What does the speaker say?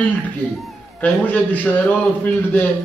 فیلډ کې که موږ د شاعرانو فیلډ دی.